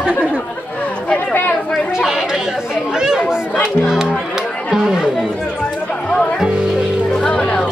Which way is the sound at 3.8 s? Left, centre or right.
Centre.